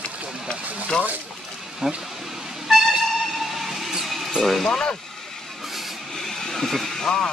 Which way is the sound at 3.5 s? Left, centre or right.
Centre.